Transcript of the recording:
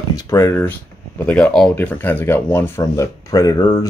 These Predators, but they got all different kinds. They got one from the Predators.